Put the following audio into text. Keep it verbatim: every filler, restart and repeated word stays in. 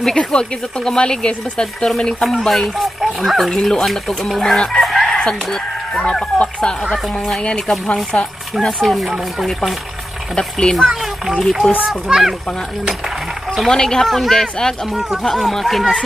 Bika ko sa tong kamali guys, basta dito maning tambay. Ang paghinluan na tog among mga sagbot, mga pakpak sa ako tong mga ingan ikabhang sa hinasun among pangipang adaplin, magihipos pag human magpangaan. So mo na gihapon guys ag among kuha ang mga kinhasun.